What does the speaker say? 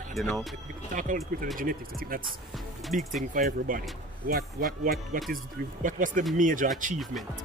You know. We talk about the genetics. I think that's the big thing for everybody. What's the major achievement?